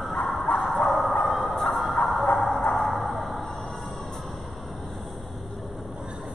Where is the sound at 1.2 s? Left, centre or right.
Centre.